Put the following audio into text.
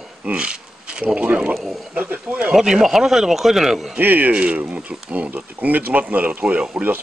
うん。もう取れるわ。だってまだ今花咲いたばっかりじゃないのこれ。いやいやいや、もうだって今月末になれば東野は掘り出す。